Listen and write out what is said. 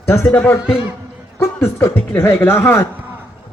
Jersey নম্বর 3 কুদ্দুস কর্তৃক clear হয়ে গেল। আহাত।